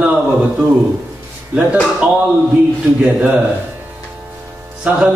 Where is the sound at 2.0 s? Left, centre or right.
Centre.